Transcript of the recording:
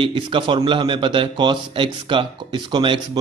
इसका फॉर्मूला हमें पता है कॉस एक्स का, इसको मैं एक्स।